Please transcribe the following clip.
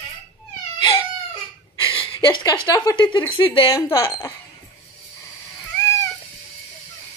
ಎಷ್ಟು ಕಷ್ಟಪಟ್ಟು ತಿರುಗಿಸಿದ್ದೆ ಅಂತ.